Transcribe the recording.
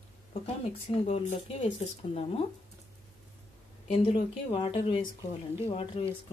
ఒక మిక్సింగ్ బౌల్లోకి వేసేసుకుందాము. ఇందులోకి వాటర్ వేసుకోవాలండి. వాటర్.